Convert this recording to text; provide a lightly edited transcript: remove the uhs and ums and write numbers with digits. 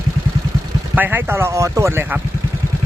ไปให้ตลอตรวจเลยครับ